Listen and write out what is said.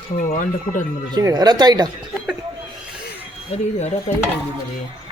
हो, अंड फुटत मध्ये. शिंगडा रताळी टाक. अरे, रताळी राहिली मध्ये.